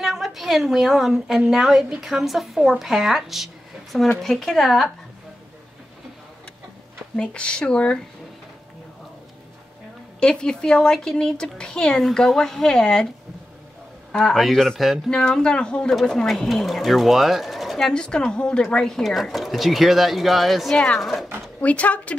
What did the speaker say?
Out my pinwheel, and now it becomes a 4-patch. So I'm going to pick it up. Make sure. If you feel like you need to pin, go ahead. Are you going to pin? No, I'm going to hold it with my hand. You're what? Yeah, I'm just going to hold it right here. Did you hear that, you guys? Yeah. We talked